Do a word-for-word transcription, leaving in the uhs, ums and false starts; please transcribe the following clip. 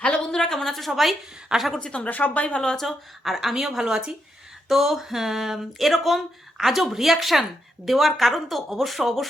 Hello বন্ধুরা, কেমন আছো সবাই? আশা করছি তোমরা সবাই ভালো আছো আর আমিও ভালো আছি। তো এরকম আজব রিয়াকশান দেওয়ার কারণ তো অবশ্য অবশ্য।